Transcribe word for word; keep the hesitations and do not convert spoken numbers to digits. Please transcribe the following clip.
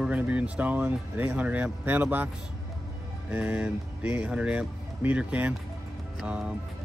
We're gonna be installing an eight hundred amp panel box and the eight hundred amp meter can. Um,